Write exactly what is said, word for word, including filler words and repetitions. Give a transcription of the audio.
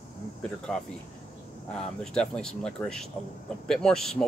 Bitter coffee. Um, there's definitely some licorice, a, a bit more smoke.